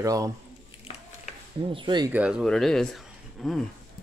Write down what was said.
At all. I'm gonna show you guys what it is.